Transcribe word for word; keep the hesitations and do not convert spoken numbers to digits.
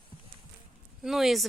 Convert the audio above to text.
Ну і